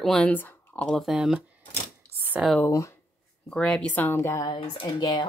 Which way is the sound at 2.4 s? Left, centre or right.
Centre.